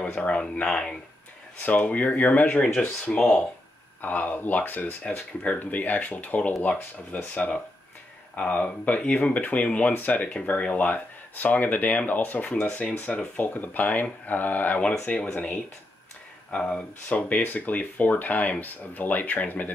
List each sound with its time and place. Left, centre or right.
0.2 s speech: left
1.6 s speech: left
3.2 s speech: centre
4.0 s speech: left
5.0 s speech: centre
5.6 s speech: left
8.4 s speech: left
15.0 s speech: centre